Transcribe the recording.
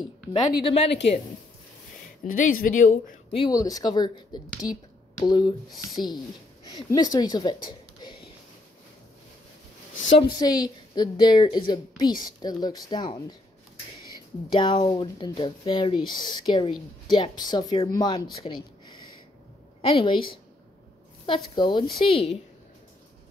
Manny the Manikin. In today's video, we will discover the deep blue sea. Mysteries of it. Some say that there is a beast that lurks down in the very scary depths of your mind. Just kidding. Anyways, let's go and see.